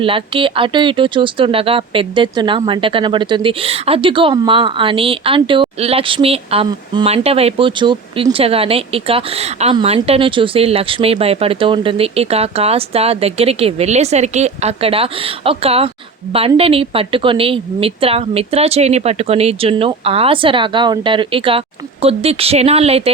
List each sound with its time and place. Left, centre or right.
0.0 s speech: right